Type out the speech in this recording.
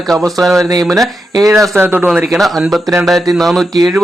അവസാനം വരുന്ന യമുന ഏഴാം സ്ഥാനത്തോട്ട് വന്നിരിക്കുകയാണ്. 52,470.